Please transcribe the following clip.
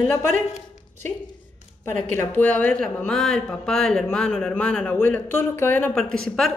En la pared, ¿sí? Para que la pueda ver la mamá, el papá, el hermano, la hermana, la abuela, todos los que vayan a participar.